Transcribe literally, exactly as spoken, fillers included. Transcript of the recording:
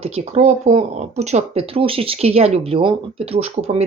Такі кропу, пучок петрушечки. Я люблю петрушку, помідори.